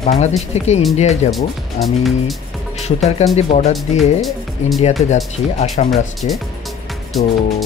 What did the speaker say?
বাংলাদেশ থেকে ইন্ডিয়ায় যাব। আমি সুতারকান্দি বর্ডার দিয়ে ইন্ডিয়াতে যাচ্ছি, আসাম রাষ্ট্রে। তো।